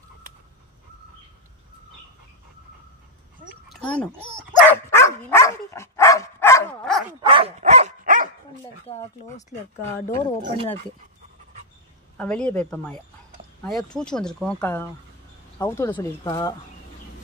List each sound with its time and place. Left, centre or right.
3.6 s a sound: centre
4.6 s dog: centre
7.2 s dog: centre
10.1 s speech: centre
12.2 s speech: centre